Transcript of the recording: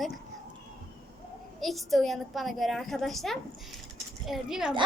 İkisi de uyanık bana göre arkadaşlar. Bilmiyorum.